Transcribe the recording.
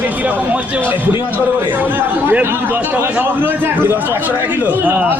পুঁটি মাছ কত করে? 10 টাকা। 10 টাকা, 100 টাকা কিলো।